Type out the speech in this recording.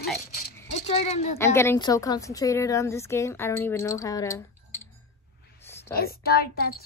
It's right in the I'm getting so concentrated on this game, I don't even know how to start. It's dark, that's